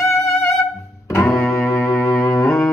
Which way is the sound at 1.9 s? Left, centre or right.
Left.